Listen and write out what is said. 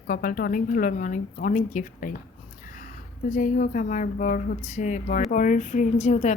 কপালটা অনেক ভালো, আমি অনেক অনেক গিফট পাই। তো যাই হোক, আমার বর হচ্ছে বরের ফ্রেন্ড যেহেতু।